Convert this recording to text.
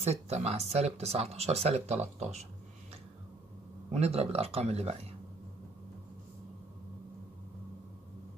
6 مع السالب 19 سالب 13، ونضرب الأرقام اللي باقية.